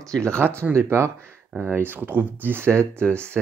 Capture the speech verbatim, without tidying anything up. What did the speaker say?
Il rate son départ, euh, il se retrouve dix-sept, seize.